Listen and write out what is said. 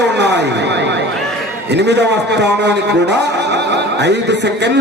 ఉన్నాయి. 8వ స్థానానికి కూడా 5 సెకండ్లు.